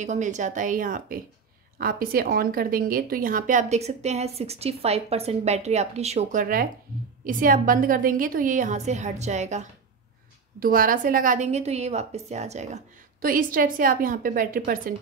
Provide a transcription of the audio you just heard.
को मिल जाता है। यहाँ पे आप इसे ऑन कर देंगे तो यहाँ पे आप देख सकते हैं 65% बैटरी आपकी शो कर रहा है। इसे आप बंद कर देंगे तो ये यहाँ से हट जाएगा, दोबारा से लगा देंगे तो ये वापस से आ जाएगा। तो इस टाइप से आप यहाँ पे बैटरी परसेंट।